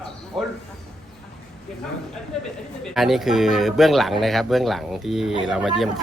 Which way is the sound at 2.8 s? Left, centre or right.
Centre.